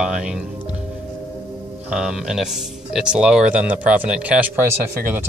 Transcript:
Buying. And if it's lower than the Provident cash price, I figure that's